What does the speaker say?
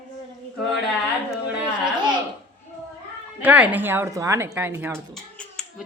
ઘોડા ધોળા આવો. કાંઈ નહીં આવડતું આને, કાંઈ નહીં આવડતું.